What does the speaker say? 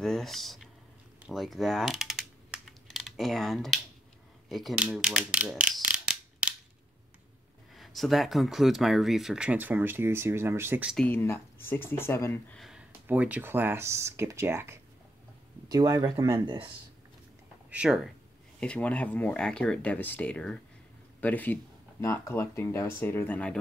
This, like that, and it can move like this. So that concludes my review for Transformers TV Series number 67 Voyager Class Skipjack. Do I recommend this? Sure, if you want to have a more accurate Devastator, but if you're not collecting Devastator, then I don't.